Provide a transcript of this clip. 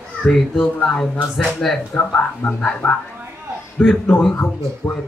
Thì tương lai nó sẽ nện các bạn bằng đại bác. Tuyệt đối không được quên.